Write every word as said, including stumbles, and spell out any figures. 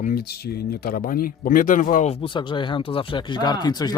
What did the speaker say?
Nic ci nie tarabani? Bo mnie denerwowało w busach, że jechałem to zawsze jakiś garkin, coś.